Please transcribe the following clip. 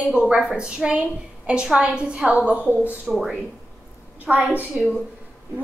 Single reference strain and trying to tell the whole story, trying to